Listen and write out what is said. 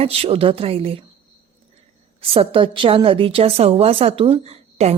शोधत राहिले. सततच्या नदीच्या सहवासातून.